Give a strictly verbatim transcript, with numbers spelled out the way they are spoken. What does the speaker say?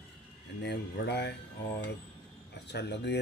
इन्हें बढ़ाए और अच्छा लगे।